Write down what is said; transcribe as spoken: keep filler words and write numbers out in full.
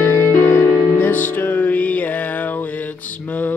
Mystery how it's moved.